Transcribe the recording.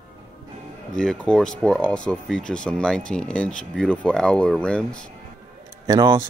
The Accord Sport also features some 19-inch beautiful alloy rims. And also